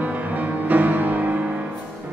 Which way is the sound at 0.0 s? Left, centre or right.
Right.